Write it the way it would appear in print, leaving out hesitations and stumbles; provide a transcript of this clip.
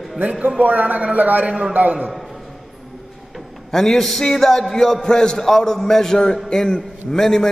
നിൽക്കുമ്പോഴാണ് അങ്ങനെയുള്ള കാര്യങ്ങൾ ഉണ്ടാകുന്നത്. And you see that you are pressed out of measure in many, many.